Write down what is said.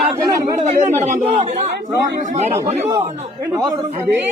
లేదు మేడం అందులో. మేడం, అది.